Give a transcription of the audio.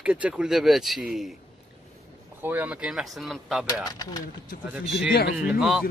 كتاكل دابا هادشي؟ خويا ما كاين ما أحسن من الطبيعة. هذاك الشيء من الماء.